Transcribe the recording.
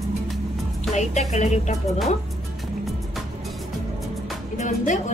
லைட்டாக கிளறி விட்டால் போதும். இது வந்து